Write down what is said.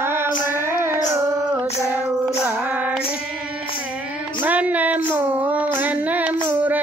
आवे रोज उलाने। मन मोहन।